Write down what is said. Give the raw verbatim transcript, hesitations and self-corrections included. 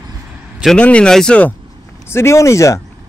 전원님 nice. Three on이자.